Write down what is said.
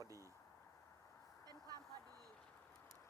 อดี เป็นความพอดี